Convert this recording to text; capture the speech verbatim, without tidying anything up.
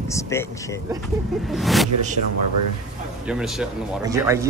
Spit and shit. You gonna shit on Whataburger? You want me to shit on the water? Are you, are you?